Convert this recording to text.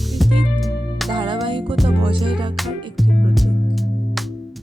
ধারাবাহিকতা বজায় রাখার একটি প্রতীক।